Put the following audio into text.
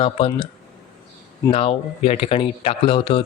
आपण नाव या ठिकाणी टाकलं होतं.